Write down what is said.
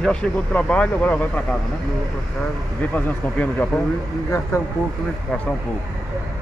Já chegou do trabalho, agora vai pra casa, né? Não vou pra casa. Vem fazer umas comprinhas no Japão? Vou gastar um pouco, né? Gastar um pouco.